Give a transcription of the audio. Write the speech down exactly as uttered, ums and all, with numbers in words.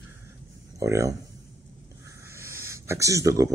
Ωραίο. Αξίζει τον κόπο.